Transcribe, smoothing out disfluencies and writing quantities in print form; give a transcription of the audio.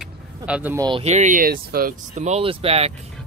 Of the mole. Here he is, folks. The mole is back.